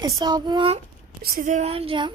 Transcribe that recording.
Hesabımı size vereceğim.